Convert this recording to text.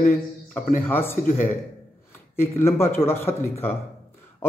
ने अपने हाथ से जो है एक लंबा चौड़ा ख़त लिखा।